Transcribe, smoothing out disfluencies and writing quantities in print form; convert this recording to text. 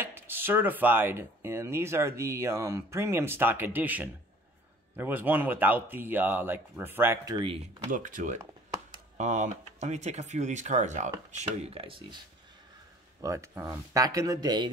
Certified, and these are the premium stock edition. There was one without the like refractory look to it. Let me take a few of these cards out, show you guys these. But back in the day,